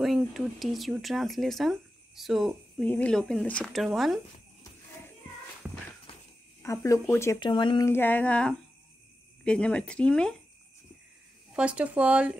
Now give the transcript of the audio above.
Going to teach you translation, so we will open the chapter 1. आप लोग को chapter 1 मिल जाएगा page number 3 में। First of all,